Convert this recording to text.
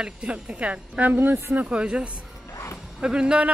Diyorum tekerlek. Ben bunun üstüne koyacağız. Öbürünü de öne.